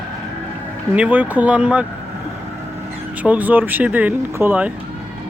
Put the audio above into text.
Nivo'yu kullanmak çok zor bir şey değil, kolay.